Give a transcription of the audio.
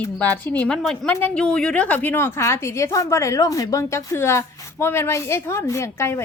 บาดที่นี่มันยังอยู่อยู่เด้อค่ะพี่น้องค่ะที่ยายท่อนบ่ได้ลงให้เบิ่งจักเทื่อบ่แม่นว่ายายท่อนเลี้ยงไก่ไว้